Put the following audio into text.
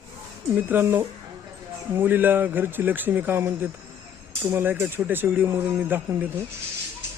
मित्रांनो, मुलीला घरची लक्ष्मी का म्हणतात, तुम्हाला एका छोट्याशा व्हिडिओमधून मी दाखवून देतो.